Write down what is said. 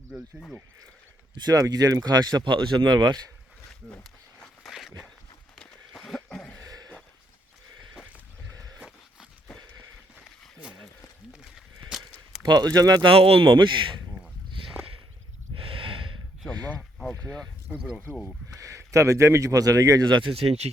Bir şey yok. Hüseyin abi gidelim, karşıda patlıcanlar var. Evet. Patlıcanlar daha olmamış. Olmaz, olmaz. İnşallah haftaya öbür hafta olur. Tabii Demirci pazarına gelince zaten senin.